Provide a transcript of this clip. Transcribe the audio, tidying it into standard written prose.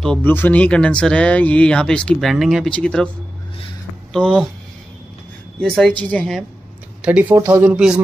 तो ब्लूफिन ही कंडेंसर है ये, यहाँ पे इसकी ब्रांडिंग है पीछे की तरफ। तो ये सारी चीज़ें हैं। 34,000 रुपीज़।